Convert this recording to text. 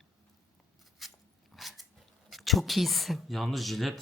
Çok iyisin. Yalnız jilet.